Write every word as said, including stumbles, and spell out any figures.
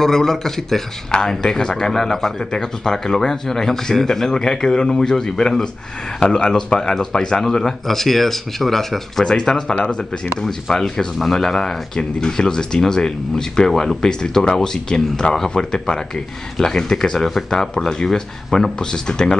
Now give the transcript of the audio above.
Lo regular casi Texas. Ah, en Texas, acá en la, la parte de Texas, pues para que lo vean, señor, ahí aunque sea en internet, porque ya que duró no mucho sin ver a los, a, a los, a los paisanos, ¿verdad? Así es, muchas gracias. Pues ahí están las palabras del presidente municipal Jesús Manuel Lara, quien dirige los destinos del municipio de Guadalupe, Distrito Bravos, y quien trabaja fuerte para que la gente que salió afectada por las lluvias, bueno, pues este tenga la